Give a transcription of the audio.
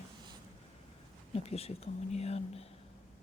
Na pierwszej komunii Joanny.